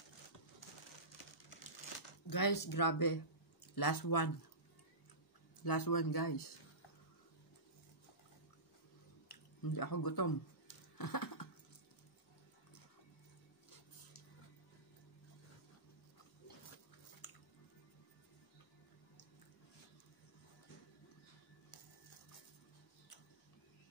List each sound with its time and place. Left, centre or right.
2.2 s speech: left
5.6 s speech: left
9.3 s a sound: left